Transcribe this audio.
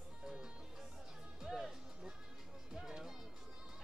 เออ แต่ลุกอีกแล้ว